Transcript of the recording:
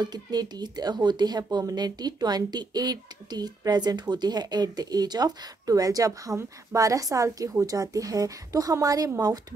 कितने टीथ होते हैं permanent teeth? 28 teeth present होते हैं at the age of 12। जब हम 12 साल के हो जाते हैं तो हमारे माउथ।